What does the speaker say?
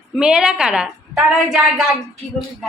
মেয়েরা কারা? তারা যা কি বলে।